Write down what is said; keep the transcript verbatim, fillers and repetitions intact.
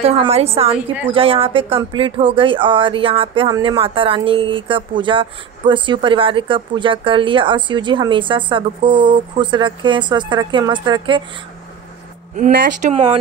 तो हमारी शाम की पूजा यहाँ पे कंप्लीट हो गई और यहाँ पे हमने माता रानी का पूजा, शिव परिवार का पूजा कर लिया। और शिव जी हमेशा सबको खुश रखें, स्वस्थ रखें, मस्त रखें। Next morning.